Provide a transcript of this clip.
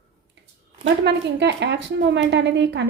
But మనకి ఇంకా action moment అనేది.